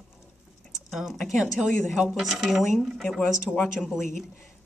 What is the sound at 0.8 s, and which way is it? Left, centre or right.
Speech, centre.